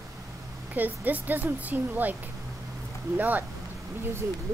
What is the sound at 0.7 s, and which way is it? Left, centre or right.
Speech, right.